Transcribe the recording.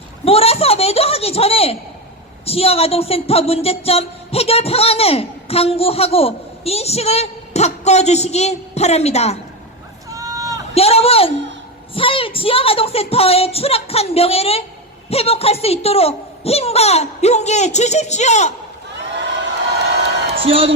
몰아서 매도하기 전에 지역아동센터 문제점 해결 방안을 강구하고 인식을 바꿔주시기 바랍니다. 여러분, 지역아동센터의 추락한 명예를 회복할 수 있도록 힘과 용기 주십시오. 지역.